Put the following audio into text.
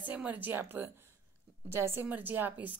जैसे मर्जी आप इस।